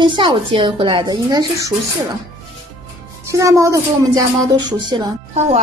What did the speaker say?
下午接回来的，应该是熟悉了。其他猫都跟我们家猫都熟悉了。它玩。